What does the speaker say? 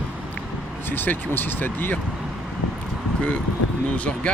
C'est celle qui consiste à dire que nos organes